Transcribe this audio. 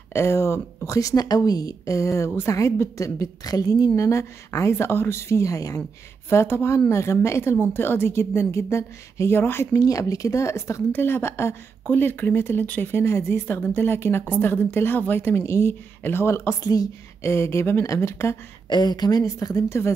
وخشنه قوي، وساعات بتخليني ان أنا عايزه اهرش فيها يعني. فطبعا غمقت المنطقة دي جدا جدا. هي راحت مني قبل كده، استخدمت لها بقى كل الكريمات اللي انتوا شايفينها دي، استخدمت لها كيناكومب، استخدمت لها فيتامين اي اللي هو الأصلي، جايباه من أمريكا، كمان استخدمت.